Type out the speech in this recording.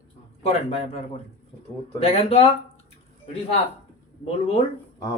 করেন ভাই, আপনারা করেন। দেখেন তো রিফাত বুলবুল।